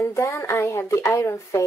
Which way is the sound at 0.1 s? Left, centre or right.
Left.